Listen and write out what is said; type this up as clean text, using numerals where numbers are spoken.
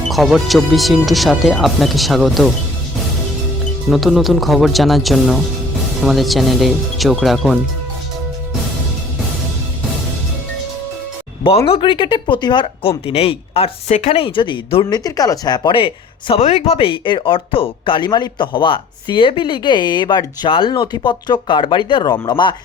খবর 24 ইন্টুর সাথে আপনাকে স্বাগত। নতুন নতুন খবর জানার জন্য আমাদের চ্যানেলে চোখ রাখুন। বঙ্গ ক্রিকেটে প্রতিভার কমতি নেই, আর সেখানেই যদি দুর্নীতির কালো ছায়া পড়ে, স্বাভাবিকভাবেই এর অর্থ কালিমালিপ্ত হওয়া। সিএবি লিগে এবার জাল নথিপত্র কারবারিদের রমরমা।